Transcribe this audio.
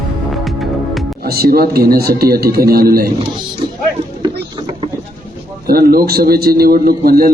आशीर्वाद घेण्यासाठी या ठिकाणी आलेलो आहे, कारण लोकसभेची निवडणूक म्हणल्या.